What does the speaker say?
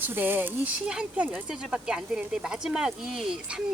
줄에 이 시 한 편 13줄밖에 안 되는데 마지막 이